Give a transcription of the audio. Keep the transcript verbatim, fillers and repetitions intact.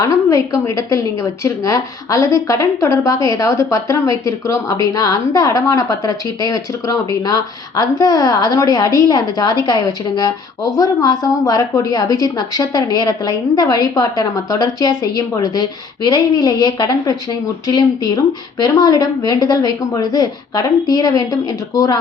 பணம் வைக்கும் இடத்தில் நீங்கள் வச்சிருங்க. அல்லது கடன் தொடர்பாக ஏதாவது பத்திரம் வைத்திருக்கிறோம் அப்படின்னா அந்த அடமான பத்திர சீட்டை வச்சிருக்கிறோம் அப்படின்னா அந்த அதனுடைய அடியில் அந்த ஜாதிக்காயை வச்சிடுங்க. ஒவ்வொரு மாதமும் வரக்கூடிய அபிஜித் நட்சத்திர நேரத்தில் இந்த வழிபாட்டை நம்ம தொடர்ச்சியாக செய்யும் பொழுது விரைவிலேயே கடன் பிரச்சனை முற்றிலும் தீரும். பெருமாளிடம் வேண்டுதல் வைக்கும் பொழுது கடன் தீர வேண்டும் என்று கூறா.